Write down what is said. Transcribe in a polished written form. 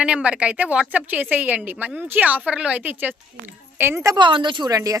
నెంబర్కి అయితే వాట్సాప్ చేసేయండి. మంచి ఆఫర్లో అయితే ఇచ్చేస్తుంది. ఎంత బాగుందో చూడండి.